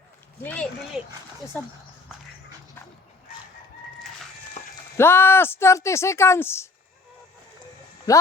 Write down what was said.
Dili, dili. Usab. Last 30 seconds.